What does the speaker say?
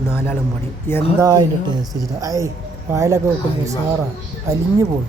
നാലാളും പടി. എന്താ അതിന്റെ ടേസ്റ്റ് വെച്ചിട്ട് ഐ വായിലൊക്കെ വെക്കുമ്പോൾ സാറാ അലിഞ്ഞു പോകും.